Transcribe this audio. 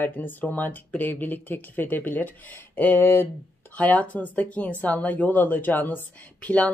Verdiğiniz romantik bir evlilik teklif edebilir. Hayatınızdaki insanla yol alacağınız plan.